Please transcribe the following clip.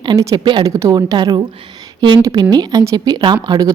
అని చెప్పి అడుగుతూ ఉంటారు. ఏంటి పిన్ని అని చెప్పి రామ్ అడుగుతూ.